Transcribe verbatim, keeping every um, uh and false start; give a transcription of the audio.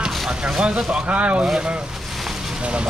啊，共款阁大跤的哦。来来。